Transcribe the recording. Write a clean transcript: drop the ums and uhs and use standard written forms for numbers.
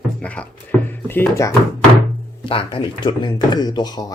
นะครับ ที่จะ ต่างกันอีกจุดหนึ่งก็คือตัวคอย